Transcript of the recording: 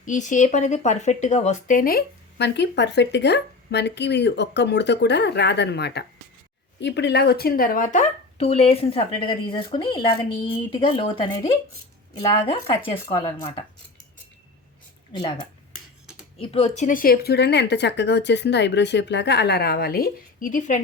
ఈ షేప్ అనేది పర్ఫెక్ట్గా వస్తేనే మనకి పర్ఫెక్ట్గా మనకి ఒక్క ముడత కూడా రాదనమాట. ఇప్పుడు ఇలా వచ్చిన తర్వాత 2 లేయర్స్ని సపరేట్గా తీసేసుకుని ఇలాగ నీట్గా లోత్ అనేది ఇలాగా కట్ చేసుకోవాలన్నమాట. ఇలాగా ఇప్పుడు వచ్చిన షేప్ చూడండి ఎంత చక్కగా వచ్చేసిందో, ఐబ్రో షేప్ లాగా అలా రావాలి. ఇది ఫ్రంట్.